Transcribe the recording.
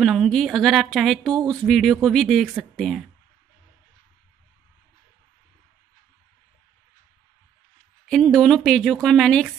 बनाऊंगी, अगर आप चाहे तो उस वीडियो को भी देख सकते हैं। इन दोनों पेजों का मैंने एक